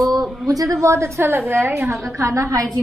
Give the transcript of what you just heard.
तो मुझे तो बहुत अच्छा लग रहा है यहाँ का खाना, हाइजीन।